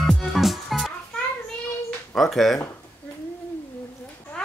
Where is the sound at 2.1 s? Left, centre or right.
Centre.